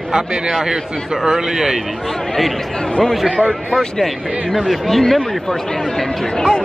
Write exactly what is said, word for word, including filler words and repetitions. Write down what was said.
I've been out here since the early eighties. eighties. When was your first, first game? You remember, you remember your first game you came to? Oh,